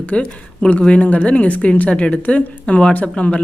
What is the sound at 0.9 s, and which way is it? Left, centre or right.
A woman's voice, left.